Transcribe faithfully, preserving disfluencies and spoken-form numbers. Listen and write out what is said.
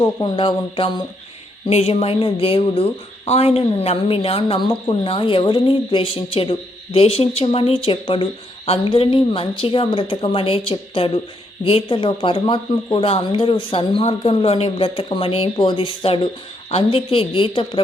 పోకుండా ఉంటాము. నిజమైన దేవుడు ఆయనను నమ్మినా నమ్మకున్నా ఎవరినీ ద్వేషించడు, ద్వేషించమని చెప్పడు. అందరినీ మంచిగా బ్రతకమనే చెప్తాడు. గీతలో పరమాత్మ కూడా అందరూ సన్మార్గంలోనే బ్రతకమని బోధిస్తాడు. అందుకే గీత.